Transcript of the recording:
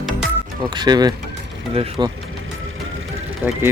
Pokrzywy wyszło. Takiej.